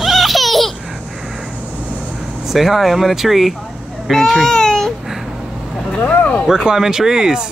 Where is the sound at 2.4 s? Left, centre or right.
Centre.